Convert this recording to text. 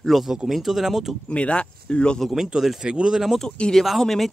Los documentos de la moto, me da los documentos del seguro de la moto y debajo me mete.